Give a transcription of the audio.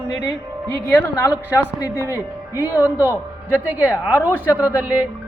ನೀಡಿ. ಈಗೇನು 4 ಶಾಸಕರಿದ್ದೀವಿ, ಈ ಒಂದು ಜೊತೆಗೆ 6 ಕ್ಷೇತ್ರದಲ್ಲಿ.